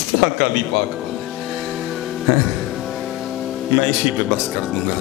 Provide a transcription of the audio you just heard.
तरह का अली पाक वाला है। मैं इसी पे बस कर दूंगा।